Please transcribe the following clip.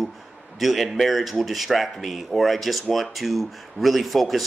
do, and marriage will distract me, or I just want to really focus.